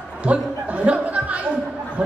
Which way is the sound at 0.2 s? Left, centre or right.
Right.